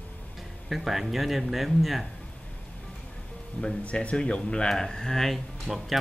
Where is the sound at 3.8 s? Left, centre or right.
Left; by 5.9 s centre.